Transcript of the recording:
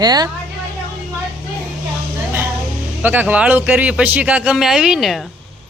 હે પકાક વાળું કરવી પછી કાક અમે આવી ને.